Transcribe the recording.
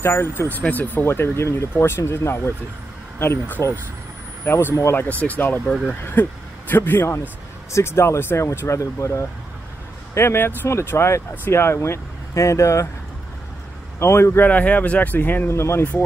Entirely too expensive for what they were giving you. The portions is not worth it. Not even close. That was more like a $6 burger, to be honest. $6 sandwich rather. But yeah, man, I just wanted to try it. I see how it went. And the only regret I have is actually handing them the money for